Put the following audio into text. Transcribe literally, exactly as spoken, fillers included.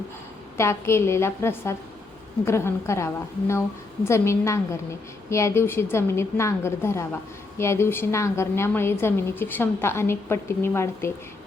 त्या केलेला प्रसाद ग्रहण करावा. नऊ. जमीन नांगरणे. या दिवशी जमिनीत नांगर धरावा. या दिवशी नांगरण्यामुळे जमिनीची क्षमता अनेक पटींनी वाढते.